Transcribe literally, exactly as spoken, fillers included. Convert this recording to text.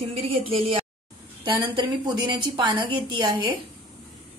कोथिंबीर घेतलेली आहे. त्यानंतर मी पुदिन्याची पानं घेतली आहे.